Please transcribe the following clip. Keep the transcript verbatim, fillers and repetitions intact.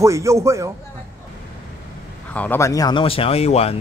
会优惠哦。好，老板你好，那我想要一碗。